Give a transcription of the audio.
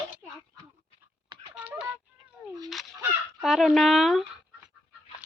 পারো না।